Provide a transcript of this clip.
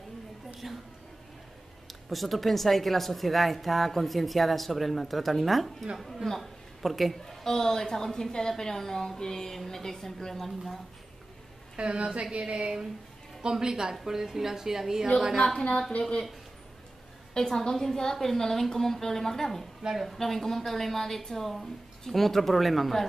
¿Vosotros pensáis que la sociedad está concienciada sobre el maltrato animal? No. No. ¿Por qué? O está concienciada pero no quiere meterse en problemas ni nada. Pero no se quiere complicar, por decirlo así, la vida. Yo más que nada creo que están concienciadas pero no lo ven como un problema grave. Claro. Lo ven como un problema de estos... Como otro problema más. Claro.